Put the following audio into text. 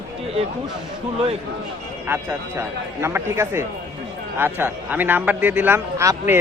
21 16 21। আচ্ছা আচ্ছা, নাম্বার ঠিক আছে। আচ্ছা, আমি নাম্বার দিয়ে দিলাম, আপনি।